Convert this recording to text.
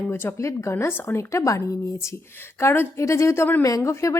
Mango chocolate ganache অনেকটা বানিয়ে নিয়েছি, কারণ এটা যেহেতু আমার ম্যাঙ্গো ফ্লেভার।